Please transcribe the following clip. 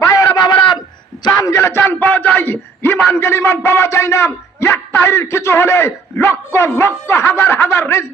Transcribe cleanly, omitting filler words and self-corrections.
ভাইয়েরা বাবারা, জান গেলে জান পাওয়া যায়, ইমান গেলে ইমান পাওয়া যায় না। এক তাহিরের কিছু হলে লক্ষ লক্ষ হাজার হাজার।